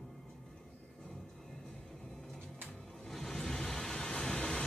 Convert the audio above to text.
(no speech)